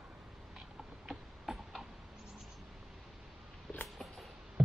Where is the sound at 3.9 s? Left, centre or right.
Centre.